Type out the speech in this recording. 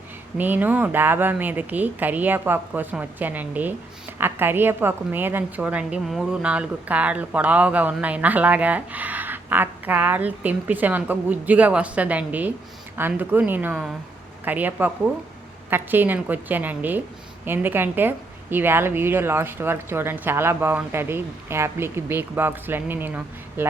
నేను డాబా మీదకి కరివేపాకు కోసం వచ్చానండి. ఆ కరివేపాకు మీద చూడండి, 3-4 కాడలు పొడవుగా ఉన్నాయి నాలాగా. ఆ కాడలు తెంపేసామనుకో గుజ్జుగా వస్తుందండి. అందుకు నేను కరివేపాకు కట్ చేయడానికి వచ్చానండి. ఎందుకంటే ఈవేళ వీడియో లాస్ట్ వరకు చూడండి, చాలా బాగుంటుంది. యాప్లీకి బేక్ బాక్సులన్నీ నేను.